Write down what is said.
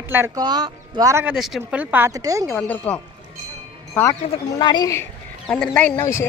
இருக்கோம். துவாரகாதீஷ் டெம்பிள் பார்த்துட்டு இங்கே வந்திருக்கோம். பார்க்குறதுக்கு முன்னாடி வந்திருந்தா இன்னும் விசேஷம்.